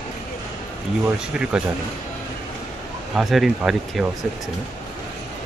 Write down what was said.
2월 11일까지 하네. 바세린 body care 세트.